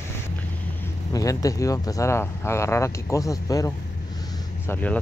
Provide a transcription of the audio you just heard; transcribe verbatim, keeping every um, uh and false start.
Mi gente, iba a empezar a agarrar aquí cosas, pero salió la